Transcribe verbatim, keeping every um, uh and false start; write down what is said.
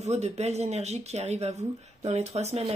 De belles énergies qui arrivent à vous dans les trois semaines.